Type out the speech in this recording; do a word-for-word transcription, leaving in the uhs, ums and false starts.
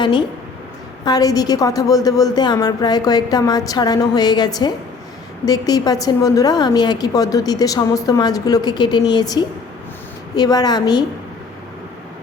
আনি। আর এদিকে কথা বলতে বলতে আমার প্রায় কয়েকটা মাছ ছাড়ানো হয়ে গেছে। দেখতেই পাচ্ছেন বন্ধুরা, আমি একই পদ্ধতিতে সমস্ত মাছগুলোকে কেটে নিয়েছি। এবার আমি।